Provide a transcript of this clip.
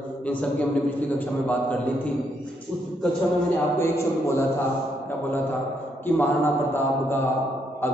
इन सब की हमने पिछली कक्षा में बात कर ली थी। उस कक्षा में मैंने आपको एक शब्द बोला था, क्या बोला था कि महाराणा प्रताप का।